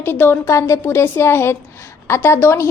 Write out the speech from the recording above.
2 कांदे पुरेसे आहेत. आता 2.